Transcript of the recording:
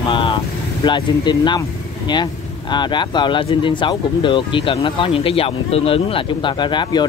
Plazintin 5 nhé. Ráp vào Plazintin 6 cũng được, chỉ cần nó có những cái dòng tương ứng là chúng ta có ráp vô.